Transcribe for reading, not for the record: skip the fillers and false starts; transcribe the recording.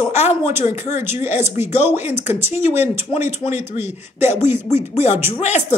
So I want to encourage you as we go and continue in 2023 that we address the